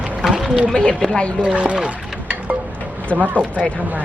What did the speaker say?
เอาครูไม่เห็นเป็นไรเลย จะมาตกใจทำไม